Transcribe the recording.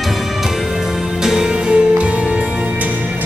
(no speech)